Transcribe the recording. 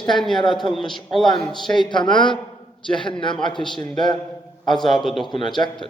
Yaratılmış olan şeytana cehennem ateşinde azabı dokunacaktır.